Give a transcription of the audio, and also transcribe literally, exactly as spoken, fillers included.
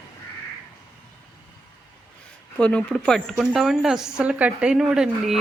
పోనీ ఇప్పుడు పట్టుకుంటామండి, అస్సలు కట్టేయనివ్వడండి.